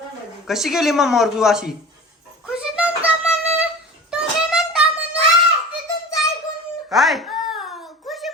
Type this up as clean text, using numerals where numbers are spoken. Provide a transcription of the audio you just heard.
कशी गेली मम्मावर तू अशी? खुशी तुमचं म्हणून, तुम्ही म्हणता म्हणून ते तुमचं ऐकून. काय? खुशी.